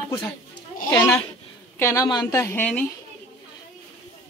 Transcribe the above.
कुछ कहना कहना मानता है नहीं।